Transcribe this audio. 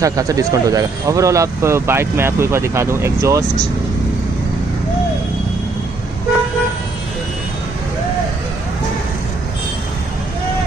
अच्छा खासा डिस्काउंट हो जाएगा। ओवरऑल आप बाइक में आपको एक बार दिखा दूँ, एग्जॉस्ट।